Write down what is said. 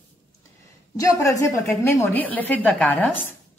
Jo, per exemple, aquest memory l'he fet de cares.